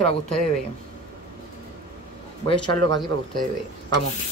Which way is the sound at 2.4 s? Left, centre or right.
Centre.